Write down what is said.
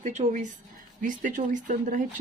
ते 24, 20 ते 24 तंत्र आहे.